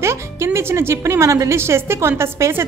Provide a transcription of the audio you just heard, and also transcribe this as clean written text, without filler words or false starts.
కింద ఇచ్చిన జిప్ని మనం రిలీజ్ చేస్తే కొంత స్పేస్.